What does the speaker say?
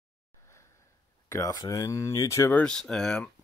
Good afternoon, YouTubers.